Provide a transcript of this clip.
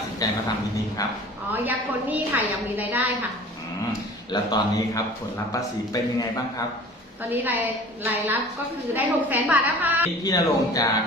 สินใจมาทำที่นี่ครับ อ๋ออยากปลดหนี้ค่ะอยากมีรายได้ค่ะ แล้วตอนนี้ครับผลลัพธ์ป้าศรีเป็นยังไงบ้างครับ ตอนนี้รายรับก็คือได้600,000 บาทแล้วค่ะ พี่ณรงค์จาก